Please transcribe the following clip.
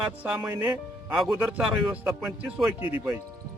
5-6 महिने अगोदर चारा व्यवस्थापनची सोय केली पाहिजे.